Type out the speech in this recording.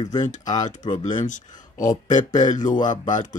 Prevent heart problems, or pepper lower bad.